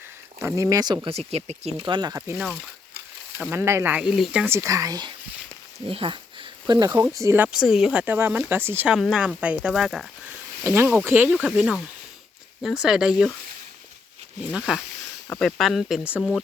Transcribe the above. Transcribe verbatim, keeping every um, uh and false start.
ตอนนี้แม่สมก็สิเก็บไปกินก่อนล่ะค่ะพี่น้อง ค่ะมันได้หลายอิลิจังสิขาย นี่ค่ะ เพิ่นก็คงสิรับซื้ออยู่ค่ะ แต่ว่ามันก็สิช้ำน้ำไป แต่ว่าก็ ยังโอเคอยู่ค่ะพี่น้อง ยังใส่ได้อยู่ นี่เนาะค่ะ เอาไปปั้นเป็นสมูท